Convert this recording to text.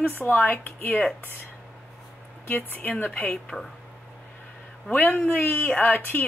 Like it gets in the paper. When the tea